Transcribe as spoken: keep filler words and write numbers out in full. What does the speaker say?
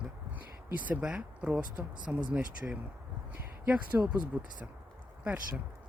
І себе просто самознищуємо. Як з цього позбутися? Перше.